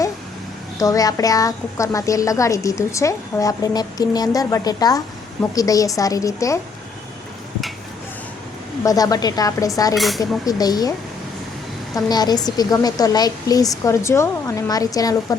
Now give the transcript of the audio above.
તો હવે આપણે આ કુકરમાં તેલ લગાડી દીધું છે. હવે આપણે નેપકિનની અંદર બટેટા મૂકી દઈએ સારી રીતે. બધા બટેટા આપણે સારી રીતે મૂકી દઈએ. તમને આ રેસીપી ગમે તો લાઈક પ્લીઝ કરજો અને મારી ચેનલ ઉપર.